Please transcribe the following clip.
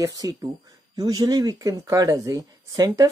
FC2 usually we can call as a center